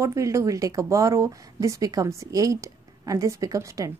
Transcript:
What we'll do, we'll take a borrow. This becomes 8 and this becomes 10.